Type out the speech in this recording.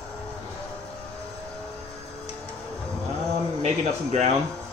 I'm making up some ground.